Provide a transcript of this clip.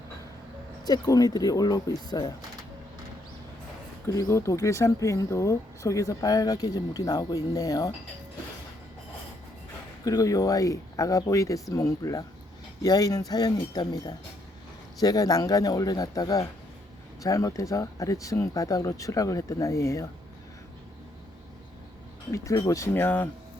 째꼬미들이 올라오고 있어요. 그리고 독일 샴페인도 속에서 빨갛게 이제 물이 나오고 있네요. 그리고 요 아이 아가보이데스 몽블랑, 이 아이는 사연이 있답니다. 제가 난간에 올려놨다가 잘못해서 아래층 바닥으로 추락을 했던 아이예요. 밑을 보시면